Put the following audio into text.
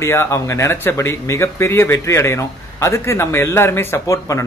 அவங்க நினைச்சபடி மிகப்பெரிய வெற்றி அடையணும். அதுக்கு நம்ம எல்லாருமே சப்போர்ட் பண்ணணும்.